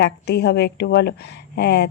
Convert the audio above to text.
রাখতেই হবে একটু, বলো। হ্যাঁ।